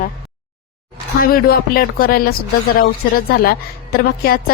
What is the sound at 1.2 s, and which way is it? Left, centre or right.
A woman's voice, left.